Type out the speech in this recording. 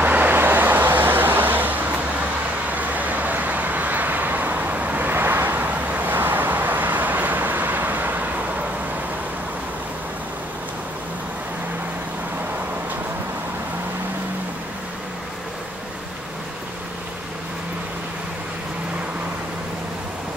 (no speech)